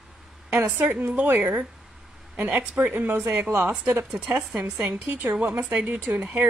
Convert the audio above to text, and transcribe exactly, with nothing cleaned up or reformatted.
And a certain lawyer, an expert in Mosaic law, stood up to test him, saying, Teacher, what must I do to inherit